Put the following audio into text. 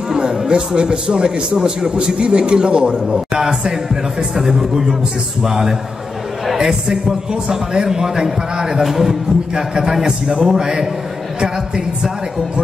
Verso le persone che sono sieropositive e che lavorano. Da sempre la festa dell'orgoglio omosessuale, e se qualcosa Palermo ha da imparare dal modo in cui a Catania si lavora è caratterizzare con